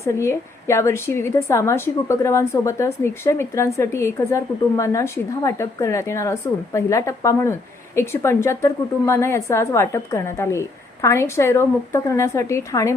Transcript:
झाली आहे. यावर्षी विविध सामाजिक उपक्रमांसोबतच निक्षय मित्रांसाठी 1000 कुटुंबांना शिधा वाटप करण्यात येणार असून पहिला टप्पा म्हणून 175 कुटुंबांना याचं आज वाटप करण्यात आले. ठाणे क्षयरोग मुक्त करण्यासाठी ठाणे.